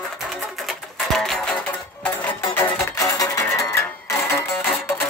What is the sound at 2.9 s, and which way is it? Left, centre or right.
Music, left.